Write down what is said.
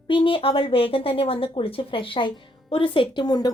പിന്നെ അവൾ വേഗം തന്നെ വന്ന് കുളിച്ച് ഫ്രഷായി ഒരു സെറ്റ് മുണ്ടും.